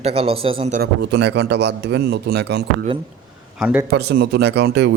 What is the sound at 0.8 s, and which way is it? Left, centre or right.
A man's voice, right.